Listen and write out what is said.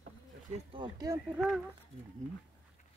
Así es todo el tiempo, Rafa.